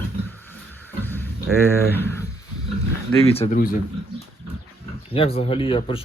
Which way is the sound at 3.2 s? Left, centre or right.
Centre.